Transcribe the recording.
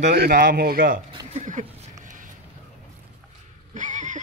अंदर इनाम होगा।